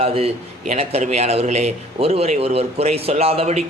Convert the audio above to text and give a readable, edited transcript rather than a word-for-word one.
எனக்கருமையானவர்களே, ஒருவரை ஒருவர் குறை சொல்லாதபடி.